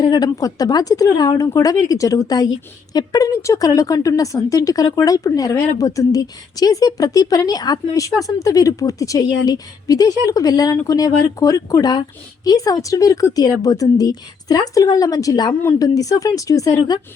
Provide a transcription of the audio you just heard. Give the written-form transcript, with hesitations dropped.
పెరగడం, కొత్త బాధ్యతలు రావడం కూడా వీరికి జరుగుతాయి. ఎప్పటి నుంచో కలలు కంటున్న సొంతింటి కల కూడా ఇప్పుడు నెరవేరబోతుంది. చేసే ప్రతి పనిని ఆత్మవిశ్వాసంతో వీరు పూర్తి చేయాలి. విదేశాలకు వెళ్ళాలనుకునే వారి కోరిక కూడా ఈ సంవత్సరం వీరికి తీరబోతుంది. స్థిరాస్తుల వల్ల మంచి లాభం ఉంటుంది. సో ఫ్రెండ్స్, చూసారుగా.